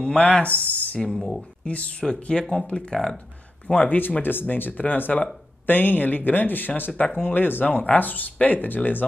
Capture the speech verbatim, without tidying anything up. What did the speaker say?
Máximo. Isso aqui é complicado. Porque uma vítima de acidente de trânsito, ela tem ali grande chance de estar com lesão, a suspeita de lesão.